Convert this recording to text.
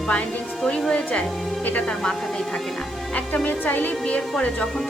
Bindings তৈরি হয়ে যায়, এটা তার মাথাতেই থাকে না। একটা মেয়ে চাইলেই বিয়ের পরে যখন